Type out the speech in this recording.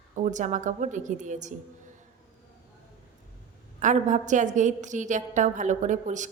ওর জামা কাপড় রেখে দিয়েছি। আর ভাবছি আজকে এই থ্রি র্যাকটাও ভালো করে পরিষ্কার।